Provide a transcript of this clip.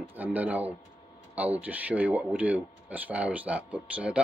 And then I'll just show you what we do as far as that. But that